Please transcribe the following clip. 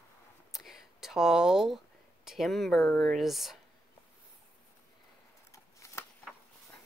Tall Timbers.